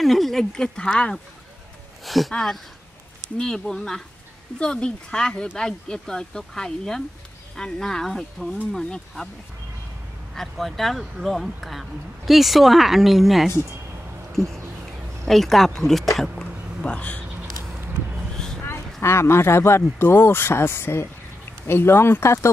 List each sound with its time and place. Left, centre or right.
0.0 s speech: centre
2.0 s speech: centre
10.3 s speech: centre
15.2 s speech: centre
16.3 s a sound: centre
18.3 s a sound: centre
18.9 s speech: left